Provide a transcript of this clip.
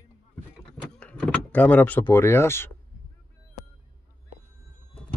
Κάμερα οπισθοπορίας.